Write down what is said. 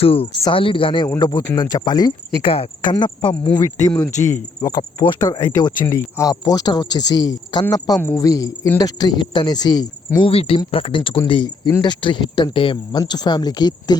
Solid గానే ఉండబోతుందని చెప్పాలి. ఇక కన్నప్ప మూవీ టీం నుంచి ఒక పోస్టర్ అయితే వచ్చింది. ఆ పోస్టర్ వచ్చేసి కన్నప్ప movie industry hit అనేసి మూవీ టీం ప్రకటించుకుంది. ఇండస్ట్రీ హిట్ అంటే మంచు ఫ్యామిలీకి.